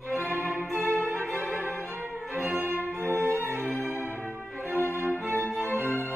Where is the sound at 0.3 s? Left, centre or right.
Right.